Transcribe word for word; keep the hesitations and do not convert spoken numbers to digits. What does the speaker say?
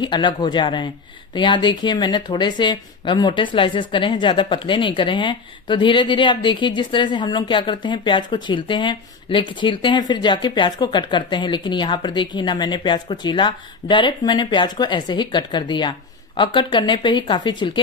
अलग हो जा रहे हैं। तो यहाँ देखिए मैंने थोड़े से मोटे स्लाइसेस करे हैं, ज्यादा पतले नहीं करे हैं। तो धीरे धीरे आप देखिए जिस तरह से हम लोग क्या करते हैं, प्याज को छीलते हैं, लेकिन छीलते हैं फिर जाके प्याज को कट करते हैं। लेकिन यहाँ पर देखिए ना मैंने प्याज को छीला, डायरेक्ट मैंने प्याज को ऐसे ही कट कर दिया और कट करने पे ही काफी छिलके।